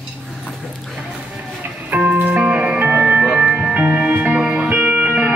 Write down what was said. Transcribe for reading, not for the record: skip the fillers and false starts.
The book.